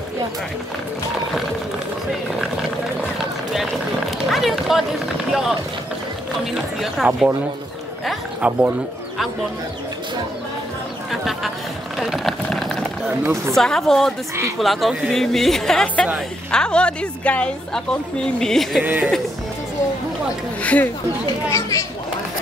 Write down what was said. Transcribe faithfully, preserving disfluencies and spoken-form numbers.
Yeah. How do you call this your community? Your town? Abonu. Eh? Abonu. Agbonu. So I have all these people accompanying me. I have all these guys accompanying me. Yeah.